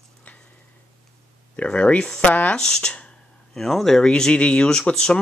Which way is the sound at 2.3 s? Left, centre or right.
Left.